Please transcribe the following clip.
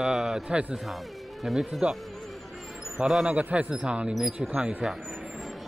菜市场也没知道，跑到那个菜市场里面去看一下。